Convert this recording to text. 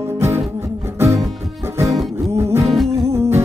Ooh.